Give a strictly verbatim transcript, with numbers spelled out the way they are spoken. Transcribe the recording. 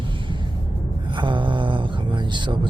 아, 가만히 있어.